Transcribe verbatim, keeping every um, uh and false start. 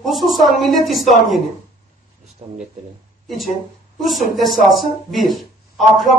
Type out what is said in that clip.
Hususan millet İslamiye'nin İslam milletleri için usul esası bir. Akraba.